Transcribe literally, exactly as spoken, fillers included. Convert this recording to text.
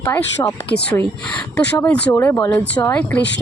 পায় সব কিছুই। তো সবাই জোরে বলো, জয় কৃষ্ণ।